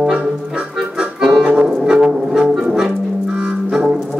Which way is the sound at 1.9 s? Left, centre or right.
Centre.